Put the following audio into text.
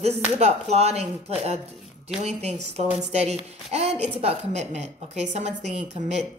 This is about plotting, doing things slow and steady, and it's about commitment, okay? Someone's thinking commit.